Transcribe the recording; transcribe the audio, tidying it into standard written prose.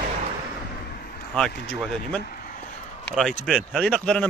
هاي كي نجيوها ثاني من راهي تبان. هذه نقدر أنا.